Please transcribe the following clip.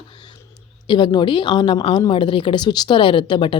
ಇವಾಗ ನೋಡಿ, ಆನ್ ಮಾಡಿದ್ರೆ ಈ ಕಡೆ ಸ್ವಿಚ್ ಥರ ಇರುತ್ತೆ ಬಟನ್.